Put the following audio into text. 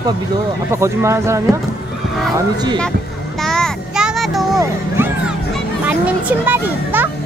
아빠 믿어. 아빠 거짓말 하는 사람이야? 아니지. 나 작아도 맞는 신발이 있어?